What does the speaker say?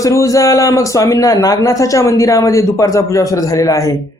सुरू झाला. मग स्वामींना नागनाथाच्या मंदिरामध्ये दुपारचा पूजावसर झालेला आहे.